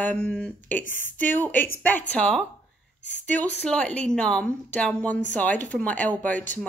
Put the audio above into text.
It's better, still slightly numb down one side from my elbow to